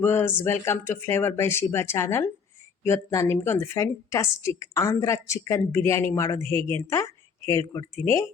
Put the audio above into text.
Welcome to Flavour by Sheeba channel. ಇವತ್ತು ನಾನು ನಿಮಗೆ ಒಂದು ಫ್ಯಾಂಟಾಸ್ಟಿಕ್ ಆಂಧ್ರ ಚಿಕನ್ ಬಿರಿಯಾನಿ ಮಾಡೋದು ಹೇಗೆ ಅಂತ ಹೇಳ್ಕೊಡ್ತೀನಿ.